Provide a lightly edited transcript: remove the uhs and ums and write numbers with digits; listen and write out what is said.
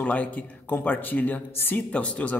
Like, compartilha, cita os teus